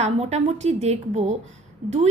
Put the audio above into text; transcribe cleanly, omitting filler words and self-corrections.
মোটামুটি দেখব 2।